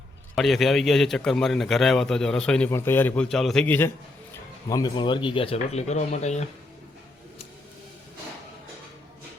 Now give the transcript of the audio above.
વાડીએથી આવી ગયા છે, ચક્કર મારીને ઘરે આવ્યા તો જો રસોઈની પણ તૈયારી ફૂલ ચાલુ થઈ ગઈ છે. મમ્મી પણ વર્ગી ગયા છે રોટલી કરવા માટે અહીંયા.